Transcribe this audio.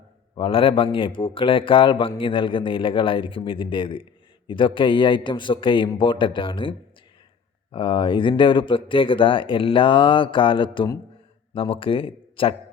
വളരെ ഭംഗിയായി പൂക്കളേക്കാൾ ഭംഗി നൽകുന്ന ഇലകളായിരിക്കും ഇതിന്റേത്. ഇതൊക്കെ ഈ ഐറ്റംസൊക്കെ ഇമ്പോർട്ടന്റ് ആണ്. ഇതിന്റെ ഒരു പ്രത്യേകത, എല്ലാ കാലത്തും നമുക്ക്.